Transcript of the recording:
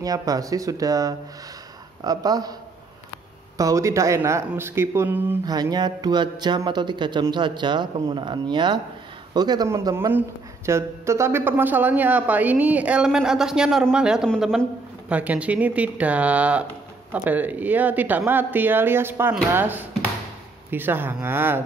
Basi sudah bau tidak enak meskipun hanya 2 jam atau 3 jam saja penggunaannya. Oke teman-teman, tetapi permasalahannya apa? Ini elemen atasnya normal ya teman-teman. Bagian sini tidak tidak mati alias panas, bisa hangat.